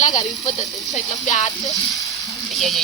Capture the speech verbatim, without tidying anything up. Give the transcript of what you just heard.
కరిగిపోతుంది తెలుసా ఇట్లా ప్యాచ్.